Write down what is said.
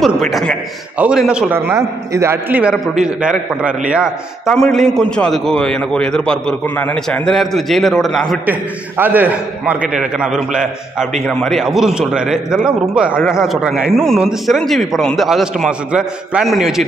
போயிட்டாங்க. அவர் என்ன சொல்கிறாருன்னா, இது அட்லி வேறு டைரக்ட் பண்ணுறாரு இல்லையா, தமிழ்லேயும் கொஞ்சம் அதுக்கு எனக்கு ஒரு எதிர்பார்ப்பு இருக்கும்னு நான் நினச்சேன். அந்த நேரத்தில் ஜெயிலரோட நான் விட்டு அது மார்க்கெட் இழக்க நான் விரும்பலை அப்படிங்கிற மாதிரி அவரும் சொல்கிறாரு. இதெல்லாம் ரொம்ப அழகாக சொல்கிறாங்க. இன்னொன்று வந்து சிரஞ்சீவி படம் வந்து ஆகஸ்ட் மாதத்தில் பிளான் பண்ணி வச்சு.